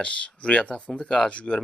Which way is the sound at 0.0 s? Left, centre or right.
Left.